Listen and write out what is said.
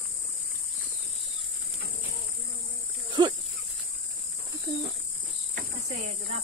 Hui.